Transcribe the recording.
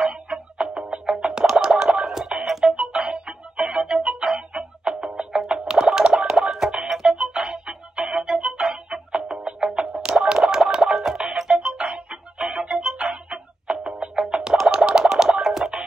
(no speech)